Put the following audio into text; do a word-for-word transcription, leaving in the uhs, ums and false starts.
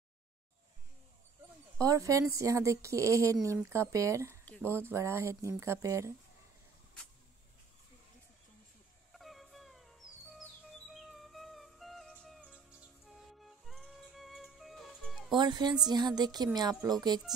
और फ्रेंड्स यहाँ देखिए ये है नीम का पेड़, बहुत बड़ा है नीम का पेड़। और फ्रेंड्स यहाँ देखिए मैं आप लोगों को एक।